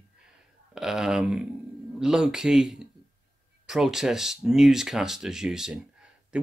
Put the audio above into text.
low-key protest newscasters using. They